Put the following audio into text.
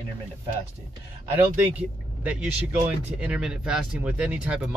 Intermittent fasting. I don't think that you should go into intermittent fasting with any type of